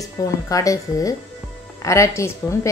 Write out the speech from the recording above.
Spoon கடுகு, அரை teaspoon.